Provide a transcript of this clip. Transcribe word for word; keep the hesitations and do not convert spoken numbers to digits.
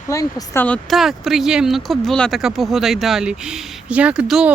Тепленько стало так приємно, коби була така погода й далі. Як добре.